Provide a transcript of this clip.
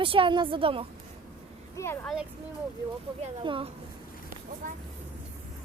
Wysyła nas do domu. Wiem, Alex mi mówił, opowiadał. No.